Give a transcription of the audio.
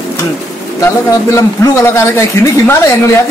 Kalau film blue kalau kali kayak gini gimana yang ngelihat?